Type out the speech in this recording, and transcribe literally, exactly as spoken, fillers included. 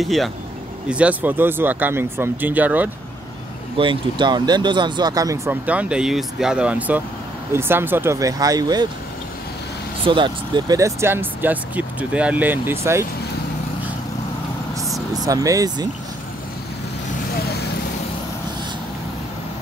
Here is just for those who are coming from Jinja Road going to town. Then those ones who are coming from town, they use the other one. So it's some sort of a highway so that the pedestrians just keep to their lane this side. It's, it's amazing.